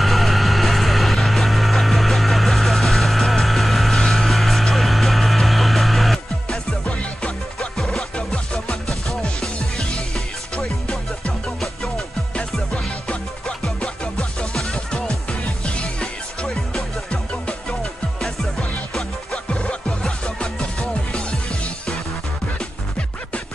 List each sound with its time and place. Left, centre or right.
0.0 s vehicle: centre
6.5 s music: centre
10.5 s music: left
12.7 s music: left
14.1 s music: centre
19.3 s music: left